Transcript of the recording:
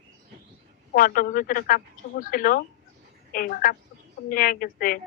ওয়ার্ডরোবের ভিতরে কাপড় চোপড় ছিল, এই কাপড় চোপড় নিয়ে গেছে।